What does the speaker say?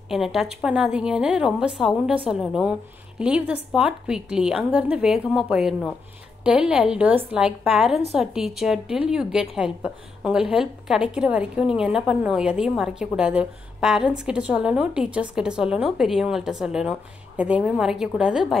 என்னை டச் பண்ணாதீங்கன்னு ரொம்ப சவுண்டாக சொல்லணும். Leave the spot quickly, அங்கேருந்து வேகமாக போயிடணும். Tell elders like parents or teacher till you get help. உங்கள் ஹெல்ப் கிடைக்கிற வரைக்கும் நீங்கள் என்ன பண்ணணும்? எதையும் மறைக்கக்கூடாது. பேரண்ட்ஸ் கிட்ட சொல்லணும், டீச்சர்ஸ் கிட்ட சொல்லணும், பெரியவங்கள்ட்ட சொல்லணும். எதையுமே மறைக்கக்கூடாது.